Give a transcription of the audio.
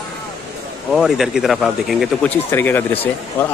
और इधर की तरफ आप देखेंगे तो कुछ इस तरीके का दृश्य है। और।